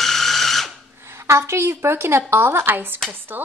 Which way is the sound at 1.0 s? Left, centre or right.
Right.